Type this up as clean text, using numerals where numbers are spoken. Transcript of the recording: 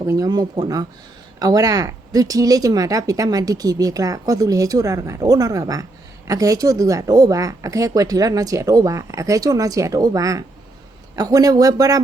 ပကညီမိၢ်ဖိနီၤ အဝဲဒၣ် သုထံၣ်လၢယမၤတၢ်ဖံးတၢ်မၤ DKBA ကျါ ကီၢ်သူလ့ၤဟဲဆိၣ်တၢ်တဂၤ တအိၣ်နီတဂၤဘၣ်. အကဟဲဆိၣ်သုဂၤတအိၣ်ဘၣ်, အကဟဲကွဲးထုးထီၣ်နီၢ်ဆံးတအိၣ်ဘၣ်, အကဟဲဆိၣ်နီၢ်ဆံးတအိၣ်ဘၣ်. အဃိန့ၣ် ပဝဲပဝဲဒၣ်